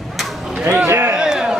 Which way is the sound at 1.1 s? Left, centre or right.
Centre.